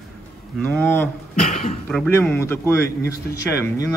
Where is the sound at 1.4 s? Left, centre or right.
Left.